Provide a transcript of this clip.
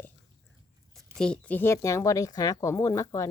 สิเฮ็ดหยังบ่ได้หาข้อมูลมาก่อน